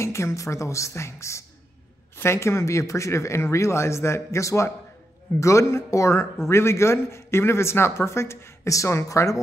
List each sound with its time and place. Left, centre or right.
0.0 s a man's voice: left